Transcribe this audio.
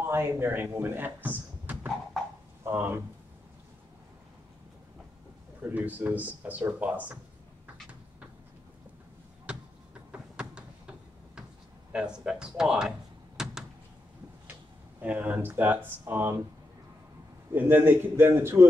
Y marrying woman X produces a surplus S of XY, and that's and then the two